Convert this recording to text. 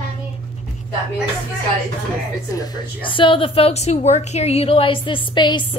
That means he's got it. It's in the fridge, yeah. So the folks who work here utilize this space.